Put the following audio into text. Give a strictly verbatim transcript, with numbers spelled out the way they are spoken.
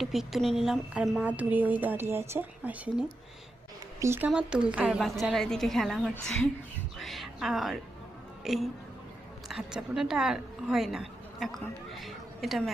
একটু পিক তুলে নিলাম। আর মা দূরে ওই দাঁড়িয়ে আছে, আসেনি। পিক আমার তুলতে, আর বাচ্চারা এদিকে খেলা করছে। আর এই হাত চাপড়াটা আর হয় না এখন, এটা।